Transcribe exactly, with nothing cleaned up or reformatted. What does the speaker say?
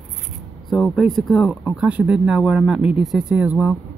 So basically, I'll cash a bid now where I'm at Media City as well.